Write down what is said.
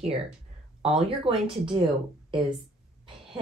Here, all you're going to do is